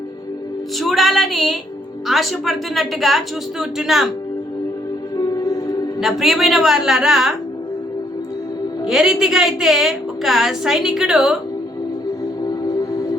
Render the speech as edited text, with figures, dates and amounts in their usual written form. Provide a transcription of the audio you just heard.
చూడాలని ఆశపడుతున్నట్టుగా చూస్తూ ఉంటున్నాం. నా ప్రియమైన వార్లారా, ఏ రీతిగా అయితే ఒక సైనికుడు